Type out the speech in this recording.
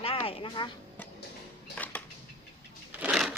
ได้นะคะ